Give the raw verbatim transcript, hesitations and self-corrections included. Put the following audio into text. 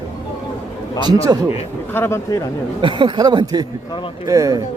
진짜로. 카라반 테일 아니에요? 카라반 테일. 카라반 테일. 예.